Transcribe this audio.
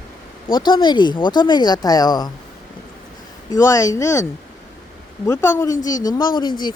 워터메리 같아요. 이 아이는 물방울인지 눈망울인지.